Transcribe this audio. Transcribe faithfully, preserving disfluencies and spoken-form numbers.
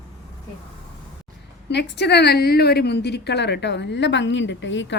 Next ഇതാ നല്ലൊരു മുന്തിരി കളർ കേട്ടോ. നല്ല ഭംഗിയുണ്ട് കേട്ടോ ഈ.